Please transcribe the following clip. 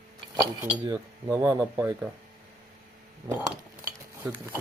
Тут вроде як нова напайка. Ну, це.